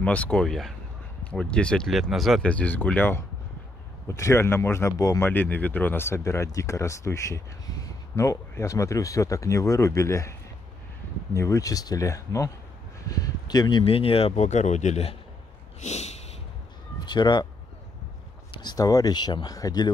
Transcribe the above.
Подмосковья. Вот 10 лет назад я здесь гулял. Вот реально можно было малины ведро насобирать, дико растущей. Ну, я смотрю, все так не вырубили, не вычистили, но тем не менее облагородили. Вчера с товарищем ходили.